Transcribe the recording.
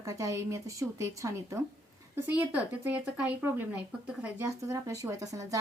प्रकारचे आहे. मी आता शिवते, छान येतं, तसं येतं त्याचं, याचं काही प्रॉब्लेम नाही. फक्त कसं आहे, जास्त जर आपल्याला शिवायचं असेल ना.